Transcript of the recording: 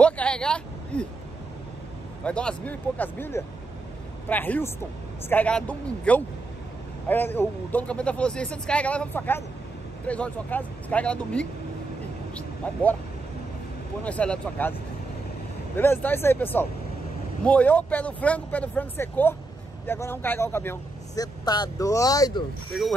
Vou carregar. Ih, vai dar umas mil e poucas milhas pra Houston. Descarregar lá domingão. Aí o dono do caminhão falou assim: você descarrega lá e vai pra sua casa. 3 horas da sua casa, descarrega lá domingo e vai embora. Depois nós saímos lá da sua casa. Beleza? Então é isso aí, pessoal. Molhou o pé do frango, o pé do frango secou. E agora vamos carregar o caminhão. Você tá doido? Pegou.